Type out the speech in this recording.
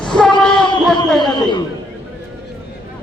సమయం పూర్తయినది.